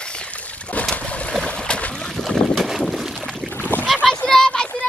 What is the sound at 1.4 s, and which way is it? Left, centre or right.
Boat, left.